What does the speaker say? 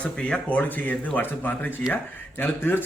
ചെയ്യുക, കോൾ ചെയ്യരുത്, വാട്സപ്പ് മാത്രം ചെയ്യുക. ഞങ്ങൾ തീർച്ചയായും.